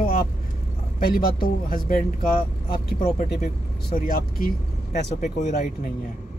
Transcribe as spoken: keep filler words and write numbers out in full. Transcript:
आप पहली बात तो हस्बैंड का आपकी प्रॉपर्टी पे, सॉरी आपकी पैसों पे कोई राइट नहीं है।